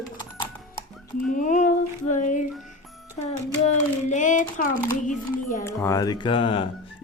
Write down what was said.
Mu böyle tam bir gizli yer. Harika.